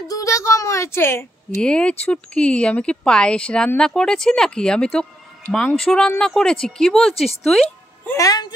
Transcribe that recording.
দুধে কম হয়েছে। এ ছুটকি, আমি কি পায়েস রান্না করেছি নাকি? আমি তো মাংস রান্না করেছি। কি বলছিস তুই? হ্যাঁ।